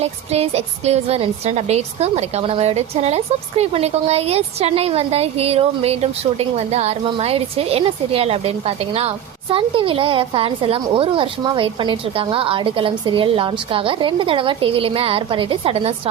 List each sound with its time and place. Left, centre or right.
0.0 s a woman's voice: right